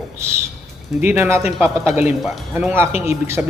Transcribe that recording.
Hindi na natin papatagalin pa. Anong aking ibig sabihin?